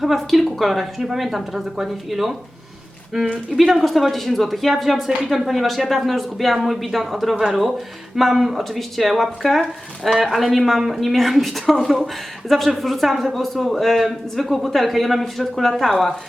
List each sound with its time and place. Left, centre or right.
0.0 s speech: centre
3.6 s speech: centre